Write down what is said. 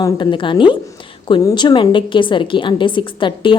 ఉంటుంది. కానీ కొంచెం ఎండెక్కేసరికి అంటే 6:30.